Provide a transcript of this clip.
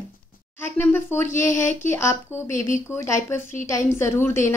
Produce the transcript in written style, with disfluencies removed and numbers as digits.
Hack number 4 ये है कि आपको बेबी को diaper free time ज़रूर देना।